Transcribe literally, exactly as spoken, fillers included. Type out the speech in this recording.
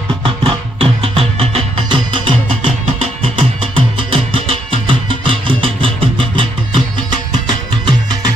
(no speech)